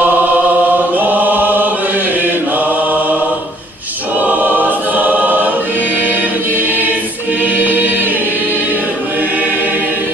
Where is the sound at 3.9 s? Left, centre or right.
Right.